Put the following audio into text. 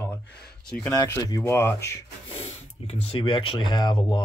So you can actually, if you watch, you can see we actually have a lot.